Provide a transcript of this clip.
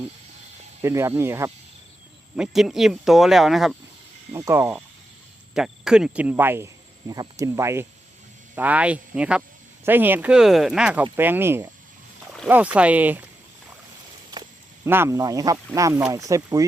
เป็นแบบนี้ครับ มันกินอิ่มโตแล้วนะครับ มันก็ จะขึ้นกินใบนะครับ กินใบ ตายนี่ครับสาเหตุคือหน้าเขาแปลงนี่ เราใส่ น้ำหน่อยครับน้ำหน่อยใส่ปุ๋ย